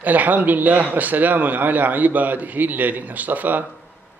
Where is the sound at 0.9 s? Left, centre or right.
Right.